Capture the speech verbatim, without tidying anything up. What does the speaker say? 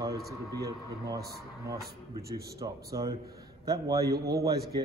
Closed, it'll be a, a nice, nice reduced stop. So that way you'll always get